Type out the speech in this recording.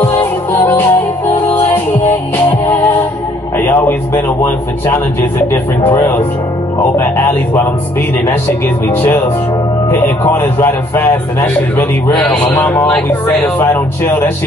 I always been a one for challenges and different thrills. Open alleys while I'm speeding, that shit gives me chills. Hitting corners, riding fast, and that shit really real. My mama always said if I don't chill, that shit.